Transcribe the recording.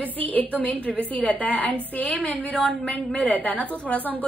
एक तो main privacy रहता है and same environment में रहता है ना, तो थोड़ा सा उनको।